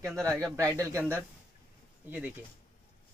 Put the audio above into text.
के अंदर आएगा, ब्राइडल के अंदर। ये देखिए।